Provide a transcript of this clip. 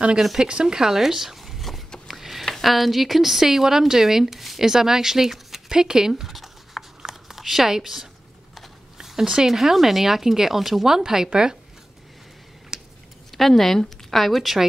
And I'm going to pick some colours. And you can see what I'm doing is I'm actually picking shapes and seeing how many I can get onto one paper, and then I would trace.